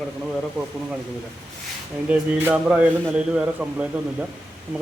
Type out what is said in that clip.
കിടക്കണം, വേറെ കുഴപ്പമൊന്നും കാണിക്കുന്നില്ല. അതിന്റെ വീൽ ഡാമ്പർ ആയാലും നിലവിൽ വേറെ കംപ്ലൈന്റ് ഒന്നുമില്ല. നമുക്ക്.